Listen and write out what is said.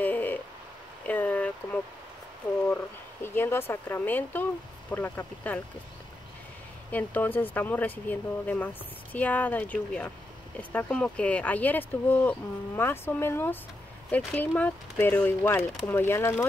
Como por yendo a Sacramento, por la capital. Entonces estamos recibiendo demasiada lluvia. Está como que ayer estuvo más o menos el clima, pero igual, como ya en la noche.